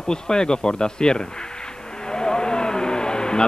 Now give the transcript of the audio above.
Swojego Forda Sierra. Na